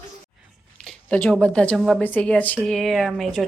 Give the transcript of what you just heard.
તો જો બધા જમવા બેસી ગયા છીએ અમે. જો.